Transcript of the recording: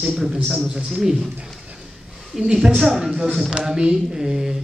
Siempre pensándose a sí mismo. Indispensable entonces para mí.